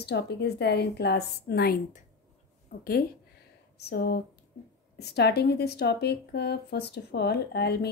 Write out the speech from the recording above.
Topic is there in class 9th. Okay, so starting with this topic, first of all, I'll